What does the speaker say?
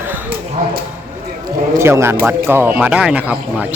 เที่ยวงานวัดก็มาได้นะครับมา